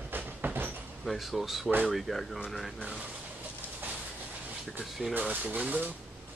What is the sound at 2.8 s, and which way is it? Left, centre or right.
Speech, centre.